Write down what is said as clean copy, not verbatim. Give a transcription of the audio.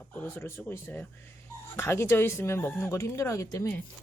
밥그릇으로 쓰고 있어요. 각이 져 있으면 먹는 걸 힘들어하기 때문에.